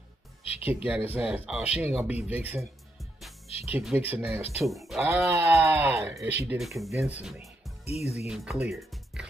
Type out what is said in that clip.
She kicked Gaddis ass. Oh, she ain't gonna beat Vixen. She kicked Vixen ass too. Ah, and she did it convincingly. Easy and clear.